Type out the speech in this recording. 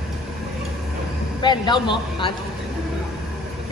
Pen, down mo.